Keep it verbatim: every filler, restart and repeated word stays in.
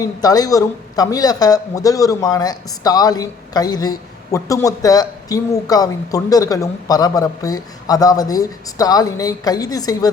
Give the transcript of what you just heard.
தலைவரும் தமிழக முதல்வருமான ஸ்டாலின் கைது. ஒட்டுமொத்த திமுகவின் தொண்டர்களும் பரபரப்பு. அதாவது ஸ்டாலினை கைது செய்வது.